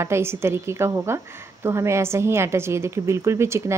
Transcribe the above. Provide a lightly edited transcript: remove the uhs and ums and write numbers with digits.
आटा इसी तरीके का होगा, तो हमें ऐसा ही आटा चाहिए। देखिए बिल्कुल भी चिकना।